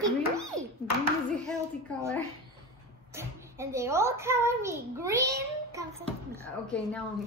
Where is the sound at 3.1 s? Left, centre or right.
Centre.